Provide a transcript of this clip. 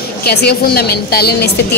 Que ha sido fundamental en este tiempo.